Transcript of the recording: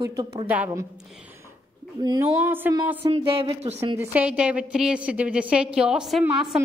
Които продавам. 0889 89 30 98. Аз съм.